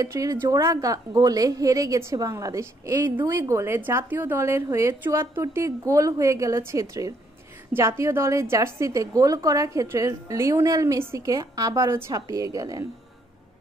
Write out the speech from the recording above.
ছেত্রীর জোড়া গোলে হেরে গেছে বাংলাদেশ। এই দুই গোলে জাতীয় দলের হয়ে ৭৪টি গোল হয়ে গেল ছেত্রীর। জাতীয় দলের জার্সিতে গোল করার ক্ষেত্রে লিওনেল মেসিকে আবারও ছাপিয়ে গেলেন।